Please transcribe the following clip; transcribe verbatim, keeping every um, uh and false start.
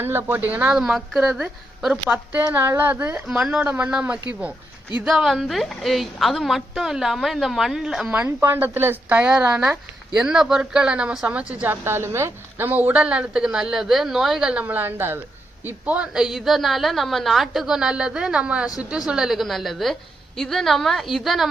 மண்ணில் போட்டிங்கன்னா அது மக்குறது ஒரு பத்தே நாள்ல அது மண்ணோட மண்ணா மக்கிப்போம். இதை வந்து அது மட்டும் இல்லாம இந்த மண்ணில் மண்பாண்டத்துல தயாரான எந்த பொருட்களை நம்ம சமைச்சு சாப்பிட்டாலுமே நம்ம உடல் நலத்துக்கு நல்லது, நோய்கள் நம்மளை அண்டாது. இப்போ இதனால நம்ம நாட்டுக்கும் நல்லது, நம்ம சுற்றுச்சூழலுக்கும் நல்லது. இது நம்ம இதை நம்ம.